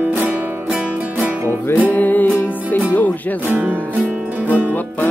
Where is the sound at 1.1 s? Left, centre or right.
Right.